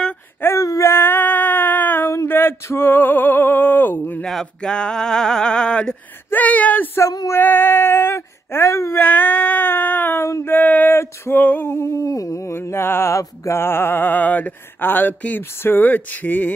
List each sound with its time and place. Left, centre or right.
0.6 s a sound: left
0.8 s female singing: left
2.2 s male singing: left
4.2 s male singing: centre
6.3 s speech: left
9.0 s a sound: left
11.3 s speech: left
11.6 s humming: left
12.6 s mantra: left
13.1 s humming: left
13.6 s speech: left